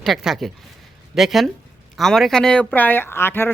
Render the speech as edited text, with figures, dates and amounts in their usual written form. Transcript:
ঠিকঠাক থাকে। দেখেন আমার এখানে প্রায় 1800।